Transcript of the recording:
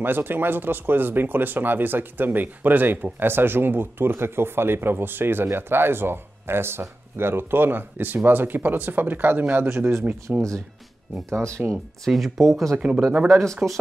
Mas eu tenho mais outras coisas bem colecionáveis aqui também. Por exemplo, essa jumbo turca que eu falei pra vocês ali atrás, ó, essa garotona. Esse vaso aqui parou de ser fabricado em meados de 2015. Então, assim, sei de poucas aqui no Brasil. Na verdade, as que eu